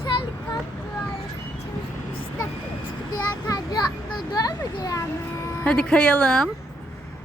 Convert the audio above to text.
İşte çünkü diğer kaydırakla dönmedi yani. Hadi kayalım.